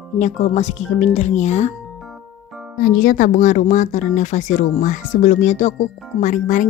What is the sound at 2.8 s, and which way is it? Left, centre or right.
Speech, left.